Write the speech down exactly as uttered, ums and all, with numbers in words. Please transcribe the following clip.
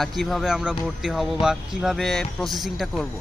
কিভাবে আমরা ভর্তি হব বা কিভাবে প্রসেসিংটা করব।